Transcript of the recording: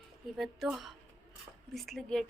ಇವತ್ತು ಬಿಸಿಲು.